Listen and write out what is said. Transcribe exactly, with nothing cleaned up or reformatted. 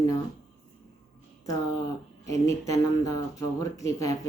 তো এই নিত্যানন্দ প্রভুর কৃপা।